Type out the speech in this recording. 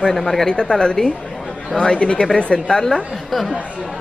Bueno, Margarita Taladriz, no hay ni que presentarla.